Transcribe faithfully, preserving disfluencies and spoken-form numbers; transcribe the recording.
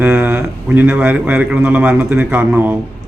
കുഞ്ഞിൻ്റെ വയറ് വയറിൽ കിടന്നുള്ള മരണത്തിന് കാരണമാവും.